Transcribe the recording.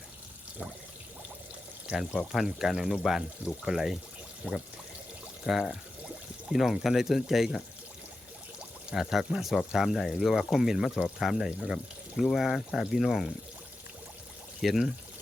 ครับ การเพาะพันธุ์การอนุบาลลูกปลาไหลนะครับ ก็ พี่น้องท่านใดสนใจก็ ทักมาสอบถามได้หรือว่าคอมเมนต์มาสอบถามได้นะครับ หรือว่าถ้าพี่น้อง เห็น